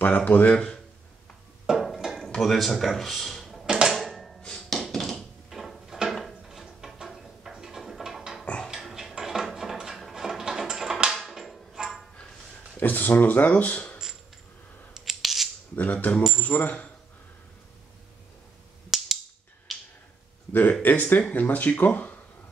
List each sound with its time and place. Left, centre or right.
0.0 s speech: left
0.5 s speech: centre
1.7 s a sound: centre
2.3 s speech: centre
3.9 s music: centre
4.4 s music: centre
4.9 s a sound: centre
5.5 s a sound: centre
11.1 s music: centre
12.7 s speech: left
15.0 s scissors: centre
15.7 s speech: left
18.9 s a sound: centre
20.8 s speech: left